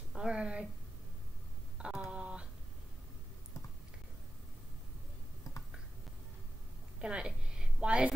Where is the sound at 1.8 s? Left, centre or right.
Centre.